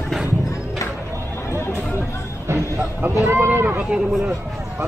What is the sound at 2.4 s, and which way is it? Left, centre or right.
Music, right.